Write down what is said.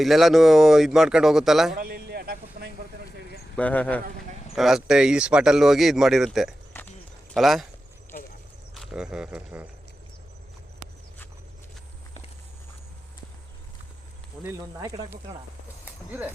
ಇಲ್ಲೆಲ್ಲ ಇದು ಮಾಡ್ಕೊಂಡು ಹೋಗುತ್ತಲ್ಲ. ಹಾಂ ಹಾಂ ಹಾಂ ಅಷ್ಟೇ, ಈ ಸ್ಪಾಟಲ್ಲಿ ಹೋಗಿ ಇದು ಮಾಡಿರುತ್ತೆ ಅಲ್ಲ. ಹಾಂ ಹಾಂ ಹಾಂ ಹಾಂ. ಒಂದು ನಾಯಿ ಕಟ್ಟಾಕ್ಬೇಕಣ್ಣ.